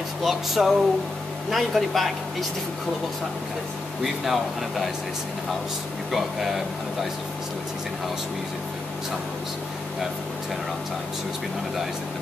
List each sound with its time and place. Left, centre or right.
0.2 s speech: centre
4.0 s speech: centre
6.1 s speech: centre